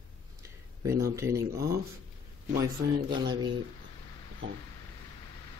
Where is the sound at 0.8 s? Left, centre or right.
Centre.